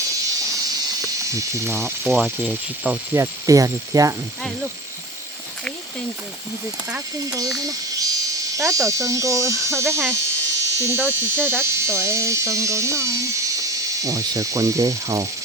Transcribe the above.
Nws tsis los ua ces tsis tau tiag tiag li thiab. Tab tom txaus nkaus, peb hais tsis ntau tsis tsawg tab tom txaus nkaus noj. Ua xyaw kua nceb haus.